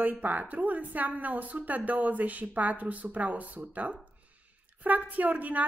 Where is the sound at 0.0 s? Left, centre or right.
Right.